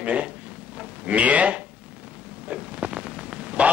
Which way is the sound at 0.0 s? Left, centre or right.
Right.